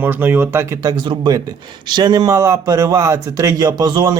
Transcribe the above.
Можна його так і так зробити. Ще немала перевага — це три діапазони.